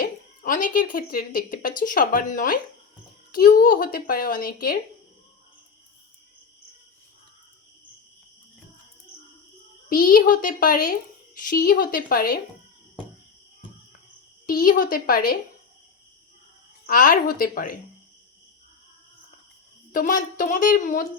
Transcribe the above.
অনেকের ক্ষেত্রে দেখতে পাচ্ছি, সবার নয়। কিউও হতে পারে অনেকের। পি হতে পারে, সি হতে পারে, টি হতে পারে, আর হতে পারে। তোমাদের মধ্যে।